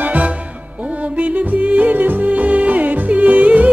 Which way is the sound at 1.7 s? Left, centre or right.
Right.